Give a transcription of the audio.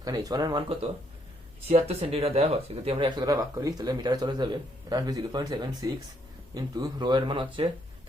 এখানে H1 এর মান কত? 76 সেন্টিমিটার দেওয়া হচ্ছে। যদি আমরা 100 দ্বারা ভাগ করি, তাহলে মিটারে চলে যাবে। এটা আসবে 0.76 ইন্টু রো এর মান হচ্ছে।